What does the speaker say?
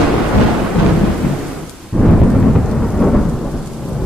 (no speech)